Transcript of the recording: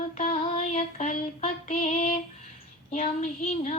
কল্পতে। यं हि न।